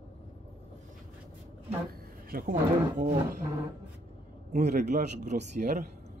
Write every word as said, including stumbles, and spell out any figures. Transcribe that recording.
Și acum avem o, un reglaj grosier.